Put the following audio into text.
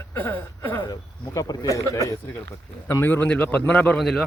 ಮುಖ ಪರಿಚಯ ಇರುತ್ತೆ, ಹೆಸರುಗಳ ಪರಿಚಯ. ನಮ್ಮ ಇವ್ರು ಬಂದಿಲ್ವಾ? ಪದ್ಮನಾಭ ಅವ್ರು ಬಂದಿಲ್ವಾ?